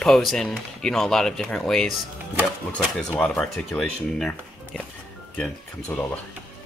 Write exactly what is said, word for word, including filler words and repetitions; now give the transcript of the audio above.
Pose in, you know, a lot of different ways. Yep, looks like there's a lot of articulation in there. Yep. Again, comes with all the